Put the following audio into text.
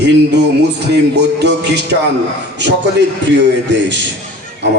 হিন্দু, মুসলিম, বৌদ্ধ, খ্রিস্টান সকলের প্রিয় এ দেশ। আমার।